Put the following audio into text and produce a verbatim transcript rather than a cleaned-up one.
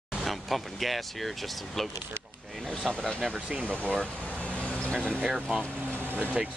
I'm pumping gas here, it's just a local Circle K, and there's something I've never seen before. There's an air pump that takes